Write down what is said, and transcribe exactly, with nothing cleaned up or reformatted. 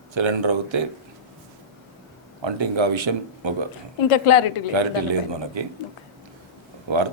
Surrender అవుతే అంటే ఇంకా ఆ విషయం ఒక ఇంకా క్లారిటీ లేదు. క్లారిటీ లేదు మనకి. వార్త.